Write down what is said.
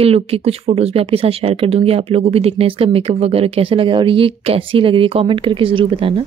Look की कुछ photos भी आपके साथ शेयर कर दूंगी, आप लोगों को भी देखना है इसका मेकअप वगैरह कैसा लग रहा है और ये कैसी लग रही है, कमेंट करके ज़रूर बताना।